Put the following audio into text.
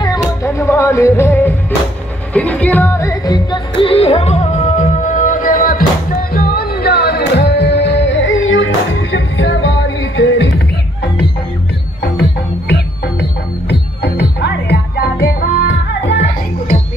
वो धनवान है, इन किनारे की कश्ती है वो, देवा तुझसे जो अनजान है, यूं सवारी तेरी। अरे आजा देवा आजा।